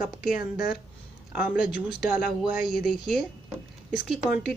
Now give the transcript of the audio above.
Cup के अंदर आंवला जूस डाला हुआ है, ये देखिए। इसकी क्वांटिटी।